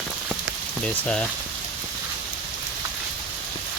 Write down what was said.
Biasa.